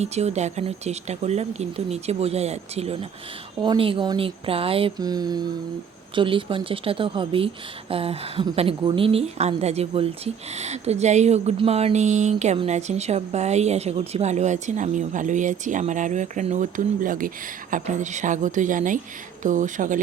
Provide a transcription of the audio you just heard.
নিচেও দেখানোর চেষ্টা করলাম, কিন্তু নিচে বোঝা যাচ্ছিল না। অনেক অনেক প্রায় 40-50টা তো হবেই, মানে গুনিনি, আন্দাজে বলছি। তো যাই হোক, গুড মর্নিং, কেমন আছেন সবাই? আশা করছি ভালো আছেন, আমিও ভালোই আছি। আমার আরও একটা নতুন ব্লগে আপনাদের স্বাগত জানাই। তো সকালে।